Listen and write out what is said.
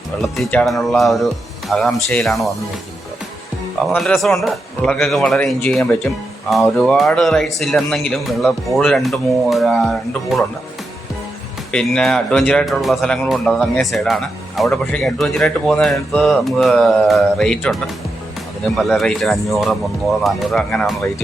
വെള്ളത്തിൽ ചാടാനുള്ള ഒരു ആകാംക്ഷയിലാണ് വന്ന് നിൽക്കുന്നത്. അപ്പോൾ നല്ല രസമുണ്ട്, പിള്ളേർക്കൊക്കെ വളരെ എൻജോയ് ചെയ്യാൻ പറ്റും. ഒരുപാട് റൈഡ്സ് ഇല്ലെന്നെങ്കിലും വെള്ള പൂള് രണ്ട് പൂളുണ്ട്. പിന്നെ അഡ്വഞ്ചറായിട്ടുള്ള സ്ഥലങ്ങളുമുണ്ട്. അത് അങ്ങേ സൈഡാണ് അവിടെ. പക്ഷേ അഡ്വഞ്ചറായിട്ട് പോകുന്നിടത്ത് നമുക്ക് റേറ്റുണ്ട്. അതിനും പല റേറ്റ്, 500, 300, 400 അങ്ങനെയാണ് റേറ്റ്.